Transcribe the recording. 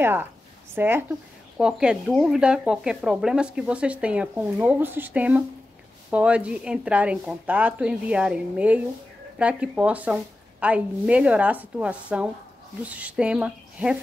Certo? Qualquer dúvida, qualquer problema que vocês tenham com o novo sistema, pode entrar em contato, enviar e-mail para que possam aí melhorar a situação do sistema.